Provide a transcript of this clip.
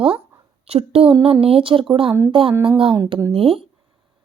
చుట్టూ ఉన్న నేచర్ కూడా అంతే అందంగా ఉంటుంది.